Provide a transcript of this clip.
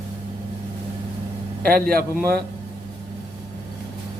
El yapımı.